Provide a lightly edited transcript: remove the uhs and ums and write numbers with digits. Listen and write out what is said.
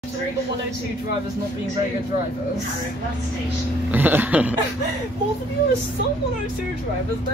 The 102 drivers not being very good drivers. Most of you are some 102 drivers.